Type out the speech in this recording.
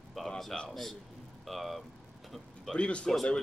Bobby's house. Maybe. But even still, they would.